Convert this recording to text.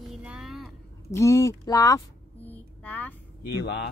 ยีราฟ ยีราฟ ยีราฟ ยีราฟ。